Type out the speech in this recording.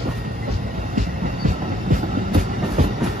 (no speech)